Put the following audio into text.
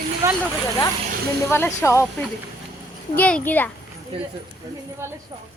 మిన్ని వాళ్ళు ఉన్నారు కదా, మిన్ని వాళ్ళ షాప్ ఇది. గిరా. మిన్ని వాళ్ళ షాప్.